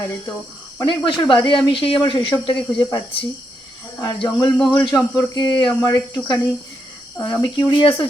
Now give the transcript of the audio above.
তো অনেক বছর বাদে আমি সেই আমার শৈশবটাকে খুঁজে পাচ্ছি। আর জঙ্গলমহল সম্পর্কে আমার একটুখানি আমি কিউরিয়াসও।